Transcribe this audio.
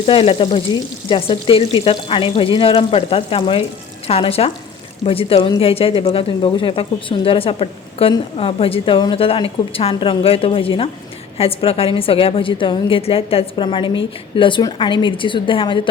तळल्या तर भजी जास्त तेल पितात आणि भजी नरम पडतात, त्यामुळे छान अशा भजी तळून घ्यायच्या आहेत. ते बघा, तुम्ही बघू शकता, खूप सुंदर असा पटकन भजी तळून होतात आणि खूप छान रंग येतो भजीना. ह्याच प्रकारे मी सगळ्या भजी तळून घेतल्या आहेत. त्याचप्रमाणे मी लसूण आणि मिरचीसुद्धा ह्यामध्ये.